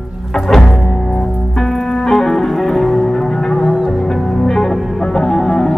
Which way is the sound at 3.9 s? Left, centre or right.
Centre.